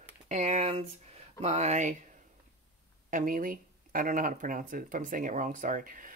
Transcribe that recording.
And my Aimeili, I don't know how to pronounce it. If I'm saying it wrong, sorry.